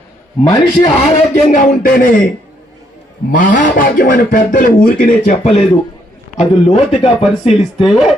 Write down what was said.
మనిషి ఆరోగ్యంగా ఉంటేనే మహాభాగ్యం అని పెద్దలు ఊరికినే చెప్పలేదు. అది లోతుగా పరిశీలిస్తే.